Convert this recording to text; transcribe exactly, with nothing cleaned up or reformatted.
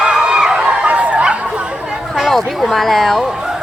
ฮัลโหลพี่อู๋มาแล้ว